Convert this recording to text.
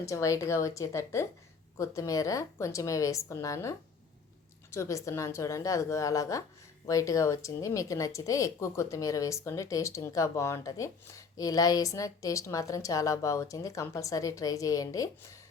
కొంచెం వైట్గా వచ్చేటట్టు కొత్తిమీర కొంచెమే వేసుకున్నాను. చూపిస్తున్నాను చూడండి, అది అలాగా వైట్గా వచ్చింది. మీకు నచ్చితే ఎక్కువ కొత్తిమీర వేసుకోండి, టేస్ట్ ఇంకా బాగుంటుంది. ఇలా వేసిన టేస్ట్ మాత్రం చాలా బాగా వచ్చింది. కంపల్సరీ ట్రై చేయండి.